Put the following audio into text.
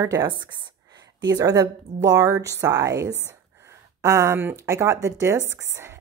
Discs. These are the large size. I got the discs.